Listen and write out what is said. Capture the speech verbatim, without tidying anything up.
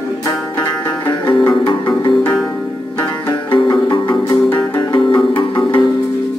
(no speech)